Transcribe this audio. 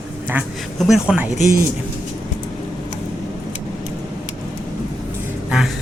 นะเพื่อนๆคนไหนที่ นะ